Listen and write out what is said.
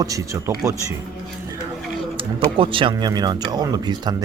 꼬치 있죠, 떡꼬치. 떡꼬치 양념이랑 조금 더 비슷한데.